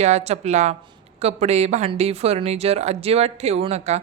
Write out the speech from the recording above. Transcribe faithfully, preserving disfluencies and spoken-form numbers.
चपला, कपडे, भांडी, फर्निचर अजिबात ठेवू नका.